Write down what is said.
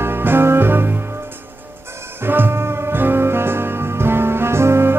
(no speech)